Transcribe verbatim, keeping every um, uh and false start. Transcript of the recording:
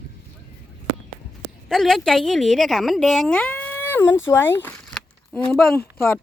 แต่เหลือใจอีหลีเด้อค่ะ มันแดงงามมันสวย อืมเบิ่งถอด